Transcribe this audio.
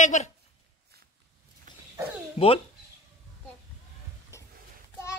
एक बार बोल।